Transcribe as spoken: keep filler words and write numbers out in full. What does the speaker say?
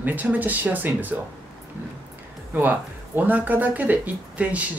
めちゃめちゃしやすいんですよ。うん、要はお腹だけで一点集